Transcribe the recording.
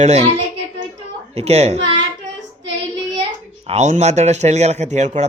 ಹೇಳು ಹೆಂಗ್? ತಲೆ ಕೆಟ್ಟೋಯ್ತು. ಏಕೆ? ಮಾತು ಸ್ಟೈಲಿಗೆ. ಅವ್ನು ಮಾತಾಡೋ ಸ್ಟೈಲ್ಗೆಲ್ಲ ಕತೆ ಹೇಳ್ಕೊಡ.